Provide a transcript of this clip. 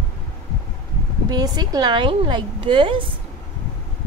Basic line like this.